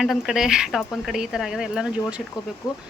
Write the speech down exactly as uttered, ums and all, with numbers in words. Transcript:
ಒಂದು ಕಡೆ, ಟಾಪ್ ಒಂದು ಕಡೆ ಈ ಥರ ಆಗಿದೆ. ಎಲ್ಲನೂ ಜೋಡಿಸಿಟ್ಕೋಬೇಕು.